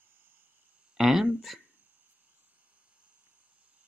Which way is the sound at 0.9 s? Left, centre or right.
Centre.